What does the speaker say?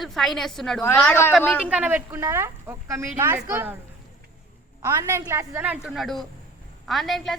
Fine వేస్తున్నాడు. వాడు ఒక్క మీటింగ్ కన్నా పెట్టుకున్నారా? ఒక్క meeting mask? పెట్టుకున్నాడు. ఆన్లైన్ క్లాసెస్ అని అంటున్నాడు. Online class.